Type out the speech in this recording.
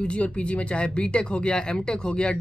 UG और PG में, चाहे बीटेक हो गया, एमटेक हो गया,